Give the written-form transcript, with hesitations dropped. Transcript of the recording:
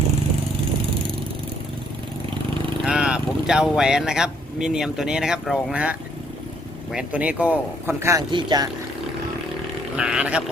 ผมจะเอาแหวนนะครับ มีเนียมตัวนี้นะครับรองนะฮะ แหวนตัวนี้ก็ค่อนข้างที่จะ หนานะครับ